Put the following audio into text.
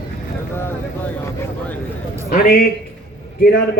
आणि किरण.